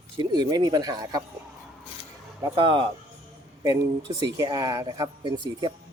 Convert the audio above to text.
ชิ้นอื่นไม่มีปัญหาครับ แล้วก็ เป็นชุดสี KR นะครับ เป็นสีเทียบ